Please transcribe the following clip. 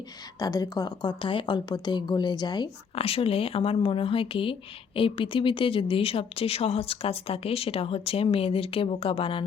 তাদের কথায় অল্পতেই গলে যায়। আসলে আমার মনে হয় কি, এই পৃথিবীতে যদি সবচেয়ে সহজ কাজ থাকে সেটা হচ্ছে মেয়েদেরকে বোকা বানানো।